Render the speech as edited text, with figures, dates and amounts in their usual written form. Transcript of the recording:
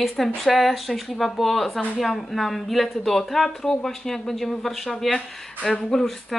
Jestem przeszczęśliwa, bo zamówiłam nam bilety do teatru właśnie jak będziemy w Warszawie. W ogóle już jestem